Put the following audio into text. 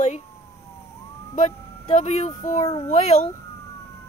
But W for whale.